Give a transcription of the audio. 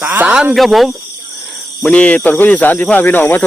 สานครับผม มื้อนี้ต้นคนอีสานสิพาพี่น้องมา